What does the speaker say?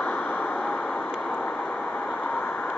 (no speech)